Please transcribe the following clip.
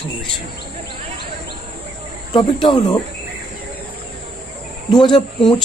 নিয়েছি। টপিকটা হলো 2025।